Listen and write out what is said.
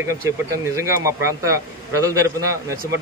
చేపట్టాను. నిజంగా మా ప్రాంత ప్రజల తరపున నర్సీపట్నం.